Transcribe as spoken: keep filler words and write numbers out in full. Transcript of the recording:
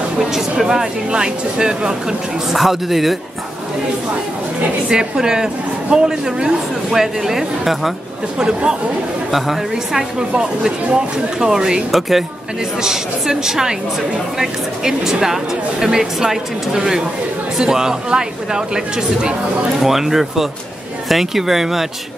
Which is providing light to third world countries. How do they do it? They put a hole in the roof of where they live. Uh-huh. They put a bottle, Uh-huh. a recyclable bottle with water and chlorine. Okay. And as the sh- sun shines, it reflects into that and makes light into the room. So they've Wow. got light without electricity. Wonderful. Thank you very much.